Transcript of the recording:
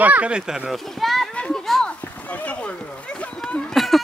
Backa lite här nu då. Backa på er nu då.